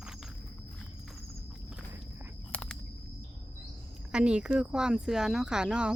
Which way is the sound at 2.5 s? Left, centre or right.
Centre.